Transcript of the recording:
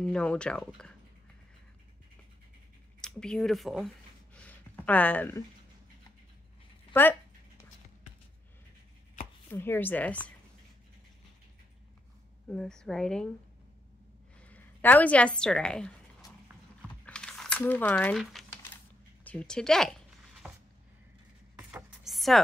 No joke. Beautiful. But here's this. This writing. That was yesterday. Let's move on to today. So